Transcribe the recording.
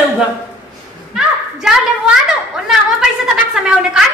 होगा। हाँ, जाओ लेवा दो, और ना हो पैसे तो बक्सा में निकाल।